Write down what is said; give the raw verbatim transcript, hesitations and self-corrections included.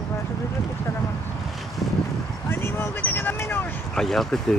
Para subirlo costará más. ¡Ánimo, que te queda menos! Callado que te